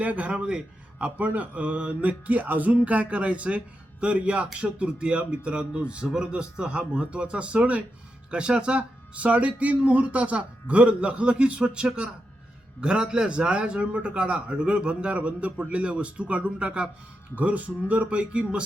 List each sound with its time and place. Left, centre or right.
0.0 s a man's voice: right